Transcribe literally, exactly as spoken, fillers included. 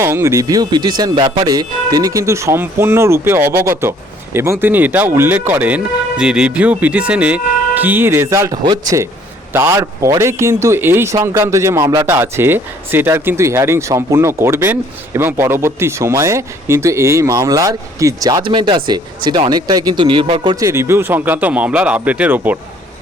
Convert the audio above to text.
এবং review petition ব্যাপারে তিনি কিন্তু সম্পূর্ণরূপে অবগত এবং তিনি এটা উল্লেখ করেন যে রিভিউ পিটিশনে কী রেজাল্ট হচ্ছে, তারপরে কিন্তু এই সংক্রান্ত যে মামলাটা আছে সেটার কিন্তু হিয়ারিং সম্পূর্ণ করবেন এবং পরবর্তী সময়ে কিন্তু এই মামলার কি জাজমেন্ট আসে সেটা অনেকটাই কিন্তু নির্ভর করছে রিভিউ সংক্রান্ত মামলার আপডেটের ওপর।